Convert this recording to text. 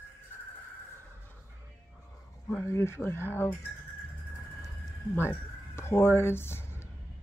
Where I usually have my pores.